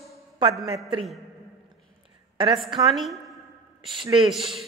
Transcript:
पदमैत्री, रसखानी श्लेष।